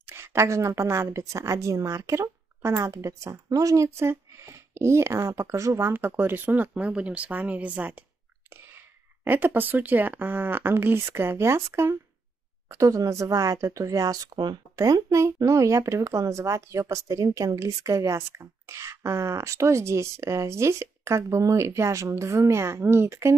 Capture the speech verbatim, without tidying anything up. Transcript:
Также нам понадобится один маркер, понадобятся ножницы, и а, покажу вам, какой рисунок мы будем с вами вязать. Это, по сути, а, английская вязка. Кто-то называет эту вязку патентной, но я привыкла называть ее по старинке английская вязка. А, что здесь? Здесь как бы мы вяжем двумя нитками.